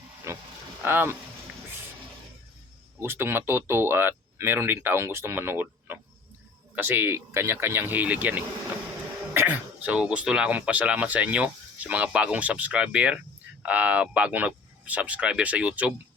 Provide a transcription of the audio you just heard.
No? Gustong matuto at meron din taong gustong manood, no? Kasi kanya-kanyang hilig yan eh, no? So gusto lang ako magpasalamat sa inyo sa mga bagong subscriber, bagong nag-subscriber sa YouTube.